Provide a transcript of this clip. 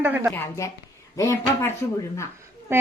രാവിലെ ദേ എപ്പോ പറിച്ച് പുഴുങ്ങാം.